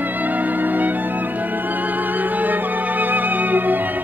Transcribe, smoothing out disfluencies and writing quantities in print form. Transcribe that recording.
(no speech)